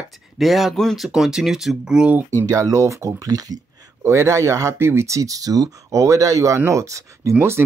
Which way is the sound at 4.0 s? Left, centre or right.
Right.